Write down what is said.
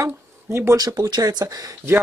Не больше получается. Я